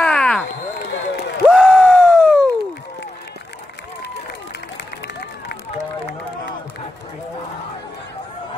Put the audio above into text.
Woo!